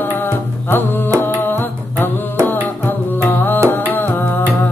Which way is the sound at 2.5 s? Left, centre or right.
Left.